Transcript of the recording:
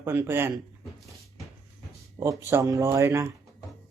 เพื่อนๆ อบ200นะ